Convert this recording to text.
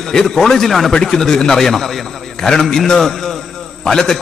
ഏത് കോളേജിലാണ് പഠിക്കുന്നത് എന്നറിയണം. കാരണം ഇന്ന് പല